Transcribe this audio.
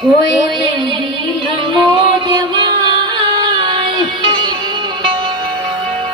કોઈને દિલ નો દેવાય.